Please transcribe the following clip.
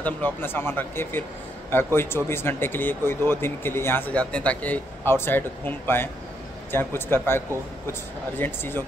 हम लोग अपना सामान रख के फिर कोई 24 घंटे के लिए, कोई 2 दिन के लिए यहाँ से जाते हैं ताकि आउटसाइड घूम पाएँ, चाहे कुछ कर पाए, को कुछ अर्जेंट चीज़ों।